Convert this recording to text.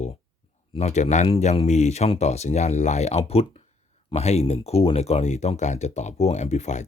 นอกจากนั้นยังมีช่องต่อสัญญาณ Line Output มาให้อีกหนึ่งคู่ในกรณีต้องการจะต่อพ่วง Amplifier.